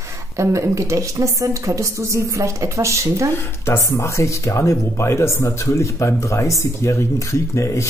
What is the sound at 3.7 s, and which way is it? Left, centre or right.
Speech, left.